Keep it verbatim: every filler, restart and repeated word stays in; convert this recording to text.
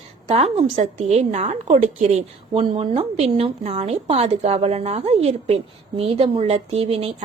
தாங்கும் சக்தியை நான் கொடுக்கிறேன். உன் முன்னும் பின்னும் நானே பாதுகாவலனாக இருப்பேன். மீதமுள்ள தீவினை.